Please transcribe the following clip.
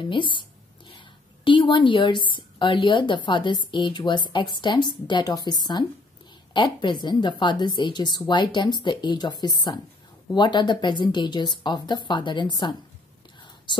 Is T1 years earlier, the father's age was X times that of his son. At present, the father's age is Y times the age of his son. What are the present ages of the father and son? So